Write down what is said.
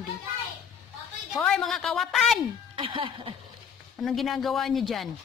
Hoy, mga kawatan! Anong ginagawa niyo dyan?